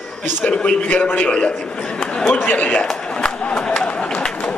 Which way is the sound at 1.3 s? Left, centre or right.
Left.